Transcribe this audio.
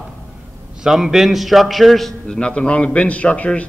Some bin structures, there's nothing wrong with bin structures.